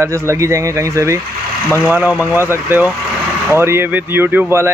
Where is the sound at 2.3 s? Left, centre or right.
Right.